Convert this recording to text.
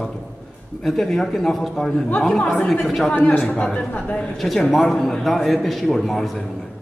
Այնտեղ իհարկե նախորդ տարիներն են, ամեն տարի մենք կրճատումներ ենք արել։ Չէ, չէ, դա այնպես չի, որ մարզերում է։